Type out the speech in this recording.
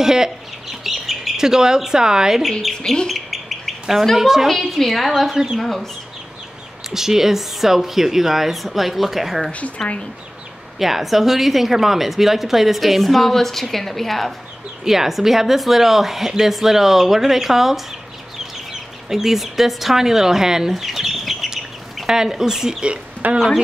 Hit to go outside. Hates me. That one hates you? Snowball hates me, and I love her the most. She is so cute, you guys. Look at her. She's tiny. Yeah, so who do you think her mom is? We like to play this game. The smallest chicken that we have. Yeah, so we have this little, what are they called? Like these, this tiny little hen. And see, I don't know if you